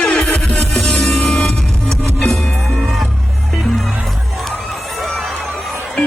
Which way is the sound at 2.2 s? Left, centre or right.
Centre.